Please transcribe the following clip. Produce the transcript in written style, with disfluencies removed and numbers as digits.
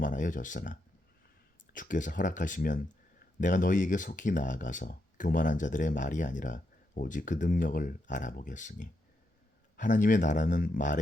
교만하여졌으나 주께서 허락하시면 내가 너희에게 속히 나아가서 교만한 자들의 말이 아니라 오직 그 능력을 알아보겠으니 하나님의 나라는 말에